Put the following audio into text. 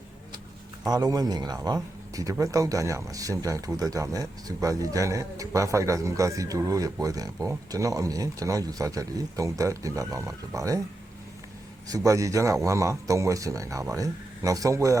အားလုံးပဲမင်္ဂလာပါ။ဒီတစ်ပတ်သောကြာညမှာယှဉ်ပြိုင်ထိုးသတ်ကြမယ်စူပါရေချမ်းနဲ့ဂျပန်ဖိုက်တာဇမူကာစီတိုတို့ရဲ့ပွဲစဉ်အပေါ်ကျွန်တော်အမြင်ကျွန်တော်ယူဆချက်တွေသုံးသပ်တင်ပြသွားမှာဖြစ်ပါတယ်စူပါရေချမ်းက1မှာ3ပွဲယှဉ်ပြိုင်ထားပါတယ်နောက်ဆုံးပွဲ။